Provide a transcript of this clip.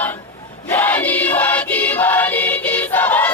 Yani wakimonikisa.